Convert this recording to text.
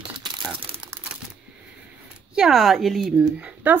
Ja, ihr Lieben, das